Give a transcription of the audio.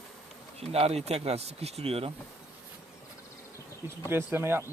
Şimdi arıyı tekrar sıkıştırıyorum. Hiçbir besleme yapmıyorum.